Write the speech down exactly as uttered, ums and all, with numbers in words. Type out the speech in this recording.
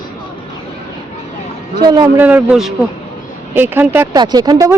চলো আমরা এবার বসবো। এইখানটা একটা আছে, এখানটা।